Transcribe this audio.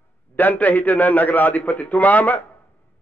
දැන්ට හිටන නගරාධිපතිතුමාම.